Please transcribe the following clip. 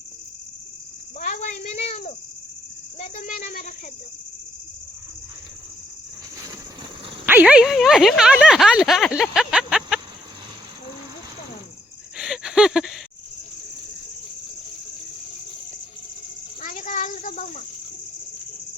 Bye bye, मैं नहीं आलो, मैं तो मैंने मेरा खेत. आई आई आई आई, आलं आलं आलं. माझ्याकडे आलं तर बघ मग.